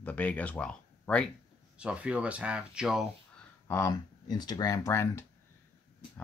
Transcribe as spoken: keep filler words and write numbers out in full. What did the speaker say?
The big as well, right? So a few of us have Joe, um, Instagram friend.